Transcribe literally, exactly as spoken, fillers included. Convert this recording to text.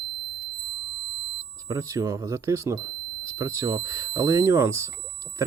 Спрацював, затиснув, спрацював. Але є нюанс.